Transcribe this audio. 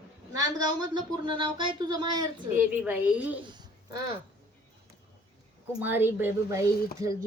नांदगाव मधलं पूर्ण नाव काय तुझं माहेरचं? बेबीबाई. हा. कुमारी बेबीबाई विठ्ठल.